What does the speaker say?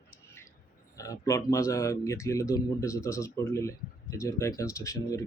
Plot माझा घेतलेला 2 गुंठ्याचं तसंच पडलेलं आहे, त्याच्यावर काही कन्स्ट्रक्शन वगैरे.